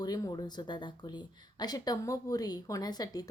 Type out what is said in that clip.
पुरी मोडूनसुद्धा दाखवली. अशी टम्म पुरी होण्यासाठी.